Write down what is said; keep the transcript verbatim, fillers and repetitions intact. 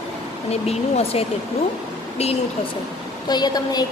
અને બીનું હશે તેટલું ડીનું થશે. તો અહીંયા તમને એક.